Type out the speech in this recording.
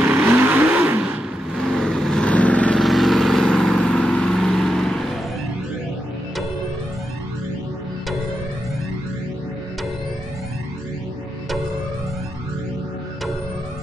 (no speech)